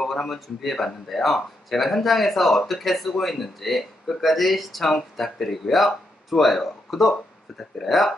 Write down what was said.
한번 준비해 봤는데요. 제가 현장에서 어떻게 쓰고 있는지 끝까지 시청 부탁드리고요. 좋아요, 구독 부탁드려요.